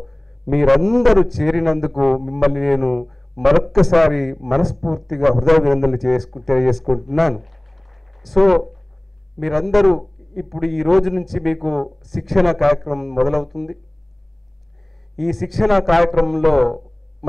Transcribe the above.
మీరందరూ చేరినందుకు మిమ్మల్ని నేను మరొక్కసారి మనస్ఫూర్తిగా హృదయాభినందనలు తెలియజేసుకుంటున్నాను. సో మీరందరూ ఇప్పుడు ఈ రోజు నుంచి మీకు శిక్షణ కార్యక్రమం మొదలవుతుంది. ఈ శిక్షణ కార్యక్రమంలో.